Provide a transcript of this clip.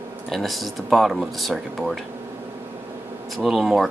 And this is the bottom of the circuit board. It's a little more